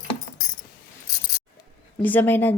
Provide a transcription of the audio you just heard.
నిజమైన.